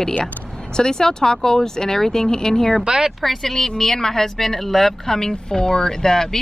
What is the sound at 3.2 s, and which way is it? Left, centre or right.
Speech, centre.